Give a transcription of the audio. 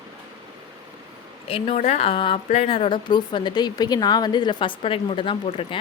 என்னோட அப்ளைனரோட ப்ரூஃப் வந்துட்டு இப்போக்கி நான் வந்து இதில் ஃபஸ்ட் ப்ராடக்ட் மட்டும் தான் போட்டிருக்கேன்.